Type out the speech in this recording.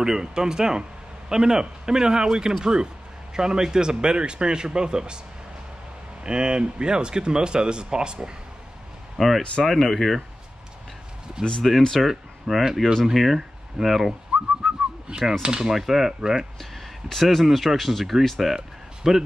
We're doing thumbs down. Let me know. Let me know how we can improve. Trying to make this a better experience for both of us. And yeah, let's get the most out of this as possible. All right, side note here. This is the insert, right? That goes in here, and that'll kind of something like that, right? It says in the instructions to grease that, but it